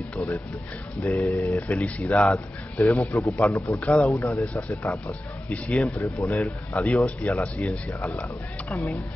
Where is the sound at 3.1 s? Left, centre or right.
Left.